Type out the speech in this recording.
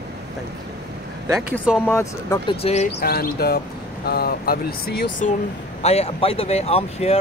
Thank you. Thank you so much, Dr. J, and I will see you soon. By the way, I'm here.